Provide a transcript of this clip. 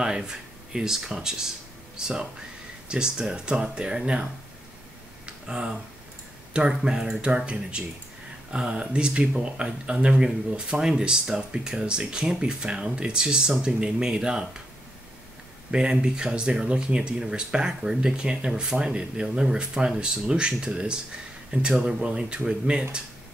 Is conscious. So, just a thought there. Now, dark matter, dark energy. These people are never going to be able to find this stuff because it can't be found. It's just something they made up. And because they are looking at the universe backward, they can't never find it. They'll never find a solution to this until they're willing to admit.